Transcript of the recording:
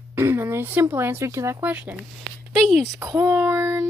And there's a simple answer to that question. They use corn.